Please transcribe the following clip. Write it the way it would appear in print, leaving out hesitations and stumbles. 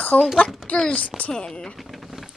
Collector's tin.